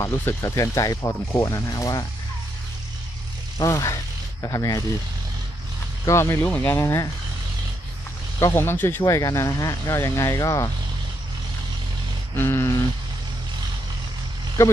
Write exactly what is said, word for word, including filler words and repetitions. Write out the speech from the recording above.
รู้สึกสะเทือนใจพอสมควรนะฮะว่า จะทำยังไงดี ก็ไม่รู้เหมือนกันนะฮะ ก็คงต้องช่วยๆกันนะฮะก็ยังไงก็ อืม ก็ไม่